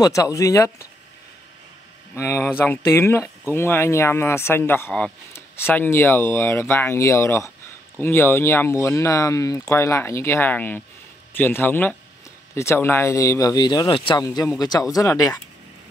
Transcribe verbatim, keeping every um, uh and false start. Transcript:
Một chậu duy nhất. À, dòng tím đấy, cũng anh em xanh đỏ, xanh nhiều, vàng nhiều rồi. Cũng nhiều anh em muốn quay lại những cái hàng truyền thống đấy. Thì chậu này thì bởi vì nó được trồng trên một cái chậu rất là đẹp.